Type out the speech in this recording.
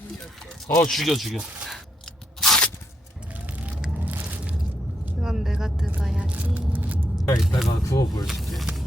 어, 죽여 죽여. 이건 내가 뜯어야지. 이따가 구워 보여줄게.